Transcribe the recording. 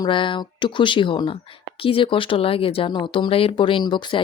তোমরা একটু খুশি হও না, কি যে কষ্ট লাগে জানো। তোমরা এরপরে ইনবক্সে।